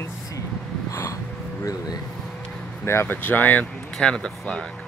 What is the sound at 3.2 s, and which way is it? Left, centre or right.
Speech, left.